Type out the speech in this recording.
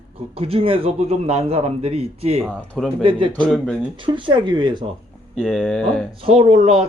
그 중에서도 좀 난 사람들이 있지. 아, 돌연변이. 근데 이제 돌연변이. 출세하기 위해서 예. 어? 서울 올라.